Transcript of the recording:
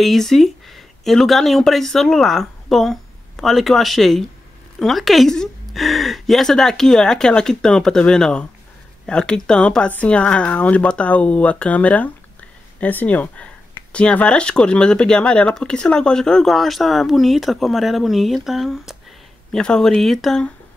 Case em lugar nenhum pra esse celular. Bom, olha o que eu achei. Uma case. E essa daqui, ó, é aquela que tampa, tá vendo, ó? É a que tampa, assim, onde bota a câmera. Né, senhor? Tinha várias cores, mas eu peguei a amarela porque, sei lá, eu gosto, é bonita, a cor amarela é bonita. Minha favorita.